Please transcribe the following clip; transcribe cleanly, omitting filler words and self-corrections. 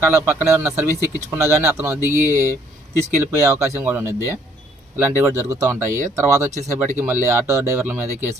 పక్కన ఎవరన్నా సర్వీస్ ఎక్కించుకున్నా కానీ అతను దిగి తీసుకెళ్ళిపోయే అవకాశం కూడా ఉండిద్ది. ఇలాంటివి కూడా జరుగుతూ ఉంటాయి. తర్వాత వచ్చేసేపటికి మళ్ళీ ఆటో డ్రైవర్ల మీద కేసులు.